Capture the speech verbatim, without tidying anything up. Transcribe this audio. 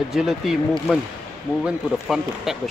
Agility movement, movement to the front to tap the.